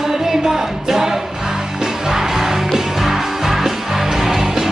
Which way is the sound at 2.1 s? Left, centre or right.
Centre.